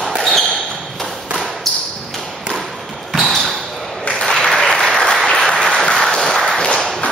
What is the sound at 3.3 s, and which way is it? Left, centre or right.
Basketball bounce, centre.